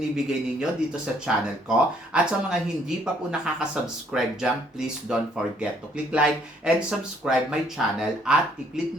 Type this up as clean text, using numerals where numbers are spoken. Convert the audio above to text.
Binibigay ninyo dito sa channel ko. At sa mga hindi pa po nakaka-subscribe dyan, please don't forget to click like and subscribe my channel at i-click